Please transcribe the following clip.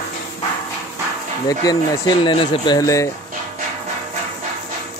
लेकिन मशीन लेने से पहले।